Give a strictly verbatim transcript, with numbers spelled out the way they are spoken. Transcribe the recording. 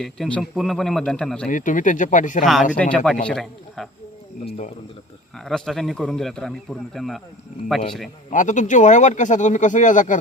त्यांचं पूर्णपणे मतदान त्यांना जाईल. म्हणजे तुम्ही त्यांच्या पाठीशी राहणार असं हा, आम्ही त्यांच्या पाठीशी म्हणायचं तुम्हाला. राहील. हा. बरं. हा, रस्ता त्यांनी करून दिला तर आम्ही पूर्ण त्यांना पाठीशी राहील. आता तुमचे वहिवाट कसं आहे? तुम्ही कसं या जा?